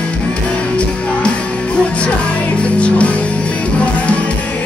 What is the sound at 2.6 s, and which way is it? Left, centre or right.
Music, left.